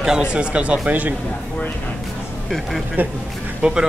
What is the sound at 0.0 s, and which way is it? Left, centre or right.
Speech, centre.